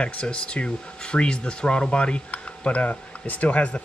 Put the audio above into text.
Texas to freeze the throttle body, but it still has the